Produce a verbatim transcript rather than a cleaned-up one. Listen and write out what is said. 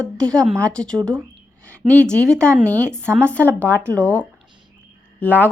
కొద్దిగా మార్చి చూడు. నీ జీవితాన్ని సమస్యల బాటలో లాగు.